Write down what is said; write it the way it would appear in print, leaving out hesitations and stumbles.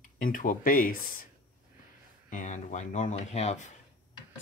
Into a base, and I normally have